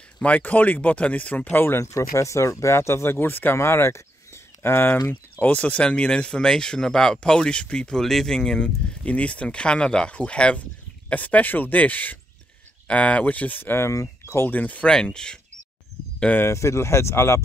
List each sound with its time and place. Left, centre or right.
0.2 s speech: left
1.8 s speech: left
3.5 s a sound: left
5.4 s speech: left
13.7 s speech: left
14.5 s speech: left
14.9 s speech: centre
16.3 s speech: left